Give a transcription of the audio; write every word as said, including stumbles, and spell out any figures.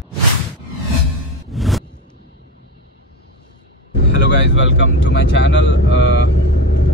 Hello guys, welcome to my channel.